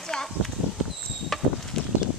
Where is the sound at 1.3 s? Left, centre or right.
Centre.